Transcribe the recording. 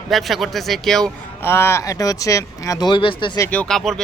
ব্যবসা করতেছে, কেউ এটা হচ্ছে দই বেচতেছে, কেউ কাপড়।